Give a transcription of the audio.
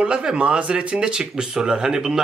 Sorular ve mazeretinde çıkmış sorular. Hani bunlar